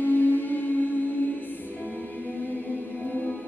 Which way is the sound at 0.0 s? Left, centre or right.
Left.